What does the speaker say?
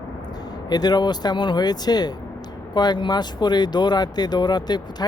এদের অবস্থা এমন হয়েছে, কয়েক মাস পরেই দৌড়াতে দৌড়াতে কোথায়।